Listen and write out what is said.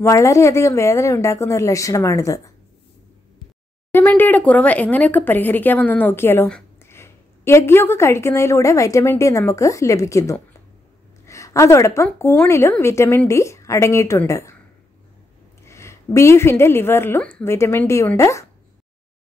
വളരെയധികം വേദന ഉണ്ടാക്കുന്ന ഒരു ലക്ഷണമാണിത്. വൈറ്റമിൻ ഡിയുടെ കുറവ് എങ്ങനെയൊക്കെ പരിഹരിക്കാമെന്ന് നോക്കിയാലോ. എഗ് യോക്ക് കഴിക്കുന്നതിലൂടെ വൈറ്റമിൻ ഡി നമുക്ക് ലഭിക്കുന്നു. അതോടൊപ്പം കൂണിലും വിറ്റമിൻ ഡി അടങ്ങിയിട്ടുണ്ട്. ബീഫിൻ്റെ ലിവറിലും വിറ്റമിൻ ഡി ഉണ്ട്.